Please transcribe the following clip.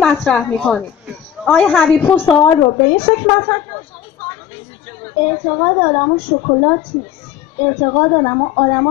مطرح می‌کنید. آقای حبیب‌پور سوال رو به این شکل مطرح. اعتقاد آدما شکلات نیست. اعتقاد آدما.